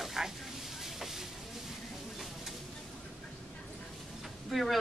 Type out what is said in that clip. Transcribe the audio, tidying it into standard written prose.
Okay. We really